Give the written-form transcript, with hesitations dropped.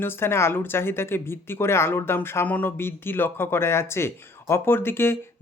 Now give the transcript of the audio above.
স্থানে আলুর চাহিদাকে ভিত্তি করে আলুর দাম সামান্য বৃদ্ধি লক্ষ্য করা যাচ্ছে। অপরদিকে।